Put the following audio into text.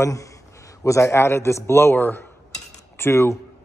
Was I added this blower to